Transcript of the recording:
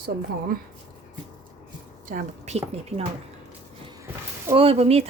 ส้มหอม จ้าบักพริกนี่พี่น้อง โอ้ยบ่มี